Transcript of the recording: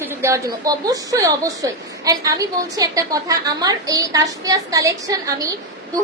সুযোগ দেওয়ার জন্য। অবশ্যই অবশ্যই। এন্ড আমি বলছি একটা কথা, আমার এই কাশফিয়াস কালেকশন আমি